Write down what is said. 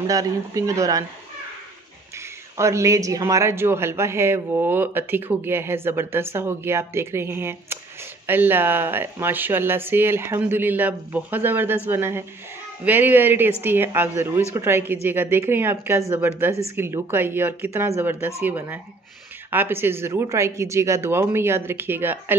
डाल रही हूँ कुकिंग के दौरान। और ले जी, हमारा जो हलवा है वो थिक हो गया है, ज़बरदस्त सा हो गया, आप देख रहे हैं। अल्लाह माशाअल्लाह से अल्हम्दुलिल्लाह बहुत ज़बरदस्त बना है, very very tasty है। आप ज़रूर इसको ट्राई कीजिएगा। देख रहे हैं आप क्या ज़बरदस्त इसकी लुक आई है और कितना ज़बरदस्त ये बना है। आप इसे ज़रूर ट्राई कीजिएगा, दुआओं में याद रखिएगा।